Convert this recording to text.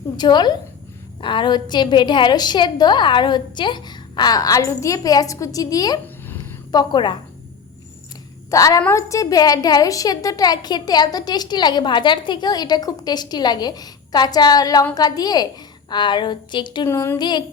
ঝোল, আর হচ্ছে ঢ্যাঁড়স সেদ্ধ, আর হচ্ছে আলু দিয়ে পেঁয়াজ কুচি দিয়ে পকোড়া। তো আর আমার হচ্ছে ঢ্যাঁড়স সেদ্ধটা খেতে এত টেস্টি লাগে, ভাজার থেকেও এটা খুব টেস্টি লাগে। কাঁচা লঙ্কা দিয়ে আর হচ্ছে একটু নুন দিয়ে।